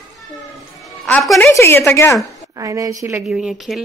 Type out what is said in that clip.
आपको नहीं चाहिए था क्या? आयना ऐसी लगी हुई है खेल।